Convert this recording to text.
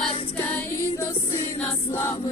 Батька і до сина слави.